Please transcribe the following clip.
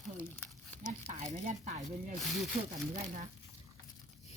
เฮ้ย ย่านตายนะ ย่านตายเป็นไง อยู่เพื่อกันไม่ได้นะ